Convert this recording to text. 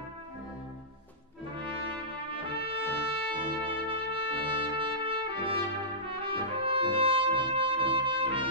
(no speech)